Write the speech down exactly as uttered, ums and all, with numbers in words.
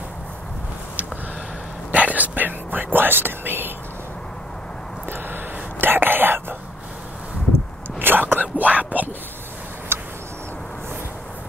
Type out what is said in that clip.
That has been requesting me to have chocolate waffle.